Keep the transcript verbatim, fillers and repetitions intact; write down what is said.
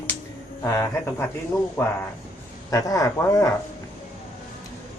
อ่าให้สัมผัสที่นุ่มกว่า แต่ถ้าหากว่า